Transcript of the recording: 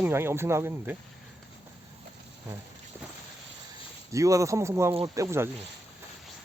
양이 엄청 나오겠는데. 예. 이거 가서 성공하면 떼부자지 뭐.